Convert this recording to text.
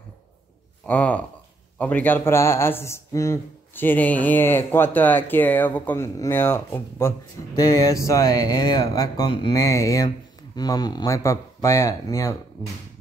Obrigado por assistirem. E enquanto aqui eu vou comer o bolo, só ele vai comer e mamãe, papai, minha.